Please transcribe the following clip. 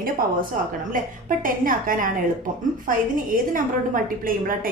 പവേഴ്സും ആക്കണം അല്ലേ? അപ്പോൾ 10 ആക്കാനാണ് എളുപ്പം. 5-ന് ഏത് നമ്പറോട് മൾട്ടിപ്ലൈ ചെയ്യുമ്പോഴാണ്?